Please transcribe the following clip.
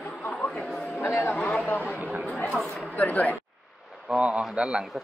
どれどれ。 แล้วก็ด้านหลังส